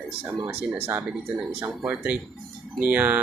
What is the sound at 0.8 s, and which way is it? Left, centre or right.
Speech, right.